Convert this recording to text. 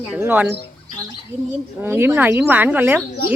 ถึงงอน ยิ้มยิ้ม ยิ้มหน่อยยิ้มหวานก่อนเร็ว